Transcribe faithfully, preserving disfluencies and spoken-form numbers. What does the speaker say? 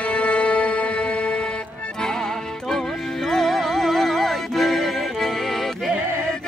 А кто что едет?